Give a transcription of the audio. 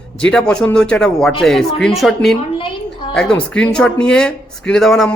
যেটা পছন্দ হচ্ছে একটা হোয়াটসঅ্যাপ স্ক্রিনশট নিন। অনলাইন। একদম স্ক্রিনশট নিয়ে স্ক্রিনে দেওয়া নাম্বার।